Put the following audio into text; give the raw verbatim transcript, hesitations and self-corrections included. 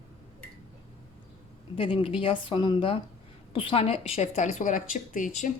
Dediğim gibi yaz sonunda buzhane şeftalisi olarak çıktığı için.